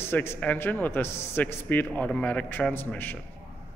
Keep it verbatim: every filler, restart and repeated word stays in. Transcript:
Six engine with a six-speed automatic transmission.